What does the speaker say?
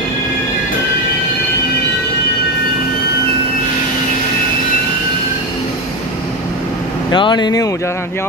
1005加上天。